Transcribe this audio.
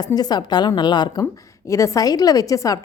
செஞ்சு சாப்பிட்டாலும் நல்லாயிருக்கும். இதை சைடில் வச்சு சாப்பிட்டா.